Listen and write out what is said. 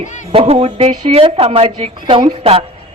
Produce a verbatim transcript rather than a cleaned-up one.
बहुउद्देशीय सामाजिक संस्था.